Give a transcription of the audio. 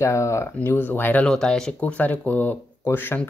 News viral होत आहे, असे खूप सारे क्वेश्चन.